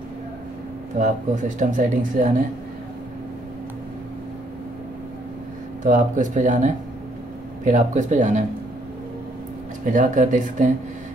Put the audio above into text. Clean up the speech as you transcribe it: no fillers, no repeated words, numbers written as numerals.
तो आपको system settings से जाना है, तो आपको इस पर जाना है, फिर आपको इस पर जाना है। इस पर जाकर देख सकते हैं।